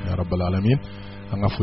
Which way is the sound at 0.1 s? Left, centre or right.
Centre.